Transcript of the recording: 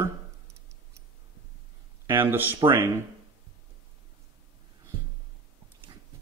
And the spring.